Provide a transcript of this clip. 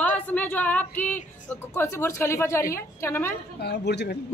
बस में जो आपकी कौन सी बुर्ज खलीफा जा रही है, क्या नाम है? बुर्ज खलीफा।